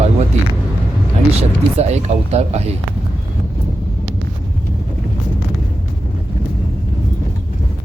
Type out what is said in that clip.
पार्वती आणि शक्तीचा एक अवतार आहे.